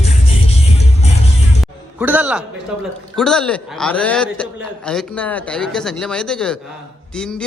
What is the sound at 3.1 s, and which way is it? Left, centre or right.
A man's voice, centre.